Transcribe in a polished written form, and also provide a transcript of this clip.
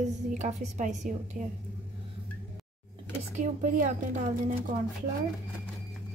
ये काफ़ी स्पाइसी होती है। इसके ऊपर ही आपने डाल देना है कॉर्नफ्लावर।